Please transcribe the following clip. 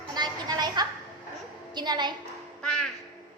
นายกินอะไรครับ กินอะไร ปลา